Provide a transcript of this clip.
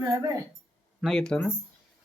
नाही घेतलं ना?